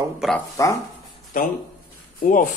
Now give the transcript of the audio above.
O prato, tá? Então, o